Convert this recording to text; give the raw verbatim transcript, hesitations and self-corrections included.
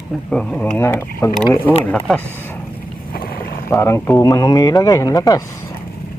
Ako, oo nga, pag uwi, oh, lakas. Parang tuman humila guys, ang lakas.